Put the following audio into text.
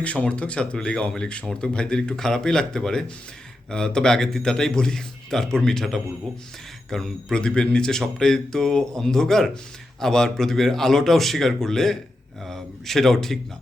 সমর্থক, ছাত্রলীগ, আওয়ামী লীগ সমর্থক ভাইদের একটু খারাপই লাগতে পারে, তবে আগে তিতাটাই বলি, তারপর মিঠাটা বলবো। কারণ প্রদীপের নিচে সবটাই তো অন্ধকার, আবার প্রদীপের আলোটাও স্বীকার করলে সেটাও ঠিক না।